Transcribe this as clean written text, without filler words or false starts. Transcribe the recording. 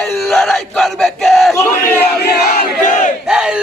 লড়াই করবে কে? এই।